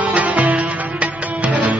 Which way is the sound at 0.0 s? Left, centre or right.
Right.